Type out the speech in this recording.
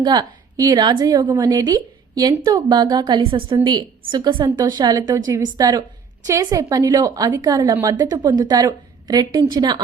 ఈ రాజయోగం అనేది ఎంతో బాగా కలిసొస్తుంది. సుఖ సంతోషాలతో జీవిస్తారు. చేసే పనిలో అధికారుల మద్దతు పొందుతారు. రెట్టించిన